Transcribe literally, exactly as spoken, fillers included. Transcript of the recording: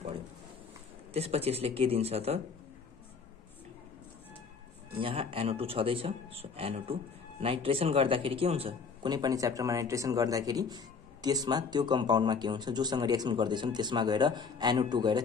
पर्यो। त्यसपछि यसले के दिन्छ त? यहाँ एनओ टू छँदैछ। So NO two nitration गर्दाखेरि के हुन्छ? कुनै पनि च्याप्टरमा नाइट्रेसन गर्दाखेरि त्यसमा त्यो कम्पाउन्डमा के हुन्छ, जोसँग रिएक्सन गर्दैछौँ त्यसमा गएर एनओ टू गएर।